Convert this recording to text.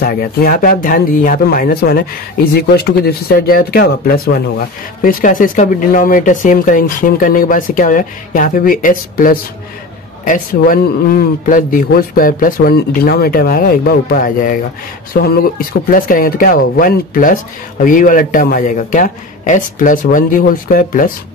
आ गया। तो यहाँ पे आप ध्यान दीजिए, यहाँ पे -1 है, is equal to के दूसरी साइड जाएगा तो क्या होगा, +1 होगा। फिर इसका ऐसे इसका भी डिनोमिनेटर सेम करेंगे, सेम करने के बाद से क्या होगा, यहाँ पे भी s plus s1 plus the whole square plus 1 denominator में आएगा, एक बार ऊपर आ जाएगा। सो हम लोग इसको प्लस करेंगे तो क्या होगा, 1 प्लस और यही वाला टर्म आ जाएगा क्या, s plus 1 the whole square plus।